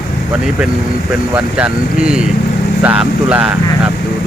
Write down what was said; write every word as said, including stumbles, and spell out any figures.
วันนี้เป็นเป็นวันจันทร์ที่ สาม ตุลานะครับดู